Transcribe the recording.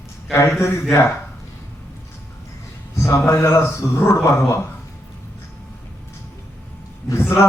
काहीतरी द्या, समाजाला सुदृढ बनवा. मित्रा.